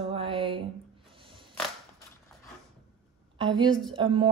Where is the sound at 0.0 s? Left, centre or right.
Centre.